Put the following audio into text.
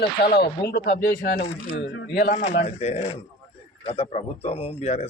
చాలా భూములు కబ్జా చేసిన రియల్ అన్న అలాంటి. అయితే గత ప్రభుత్వము బీఆర్ఎస్.